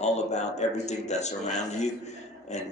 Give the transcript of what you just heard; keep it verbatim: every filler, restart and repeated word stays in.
All about everything that's around you. And.